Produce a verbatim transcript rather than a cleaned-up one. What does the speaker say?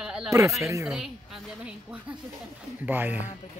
Preferido. Vaya.